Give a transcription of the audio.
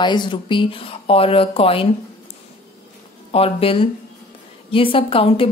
Rupee और coin और bill, ये सब काउंटेबल।